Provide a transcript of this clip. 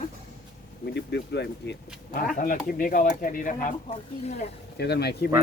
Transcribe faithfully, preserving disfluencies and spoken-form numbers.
มีดึบๆด้วยเมื่อกี้ อ่ะสำหรับคลิปนี้ก็ไว้แค่นี้นะครับ ของจริงเลย เจอกันใหม่คลิปหน้า